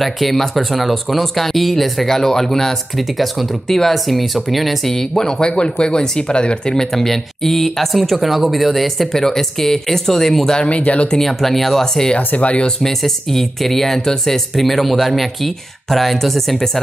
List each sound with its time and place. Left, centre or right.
0.0 s speech: centre
3.2 s speech: centre
4.9 s speech: centre
6.7 s speech: centre
10.7 s speech: left
11.1 s speech: centre
12.4 s speech: left
12.6 s speech: centre